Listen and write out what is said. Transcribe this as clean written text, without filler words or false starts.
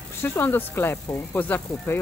Przyszłam do sklepu po zakupy i